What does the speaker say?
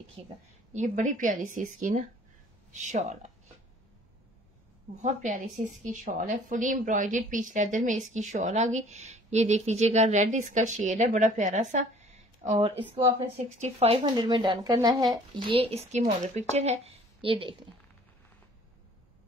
देखिएगा, ये बड़ी प्यारी सी इसकी ना शॉल आ गई, बहुत प्यारी सी इसकी शॉल है, fully embroidered peach leather में इसकी शॉल आ गई। ये देख लीजिएगा, रेड इसका शेड है, बड़ा प्यारा सा। और इसको आपने 6500 में डन करना है। ये इसकी मॉडल पिक्चर है, ये देख लें।